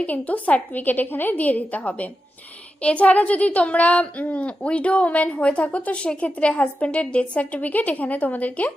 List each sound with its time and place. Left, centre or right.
0.0 s a woman's voice: left